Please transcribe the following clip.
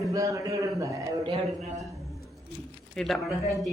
അങ്ങോട്ട് ഇടണ്ട. എവിടെയാ ഇടുന്നത്? ഇടാം. നമ്മുടെ.